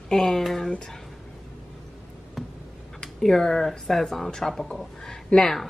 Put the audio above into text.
And your Sazón Tropical. Now,